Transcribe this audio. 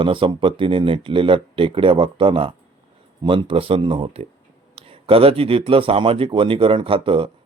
वनसंपत्तीने नटलेल्या टेकड्या बघताना मन प्रसन्न होते. कदाचित इथलं सामाजिक वनीकरण खातं.